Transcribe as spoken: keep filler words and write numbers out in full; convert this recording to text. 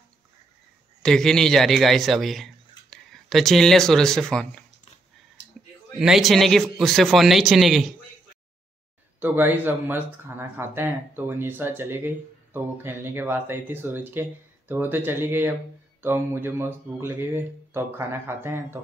देखी नहीं जा रही गाइस अभी। तो छीन ले सूरज से फ़ोन, नहीं छीनेगी उससे फ़ोन नहीं छीनेगी। तो गाइस अब मस्त खाना खाते हैं। तो वो निशा चली गई, तो वो खेलने के बाद आई थी सूरज के, तो वो तो चली गई अब। तो अब मुझे मस्त भूख लगी हुई है, तो अब खाना खाते हैं। तो।